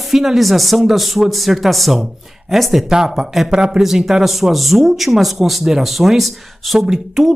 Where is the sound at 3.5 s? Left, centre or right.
Centre.